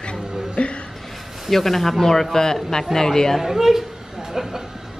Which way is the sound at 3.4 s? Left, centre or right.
Centre.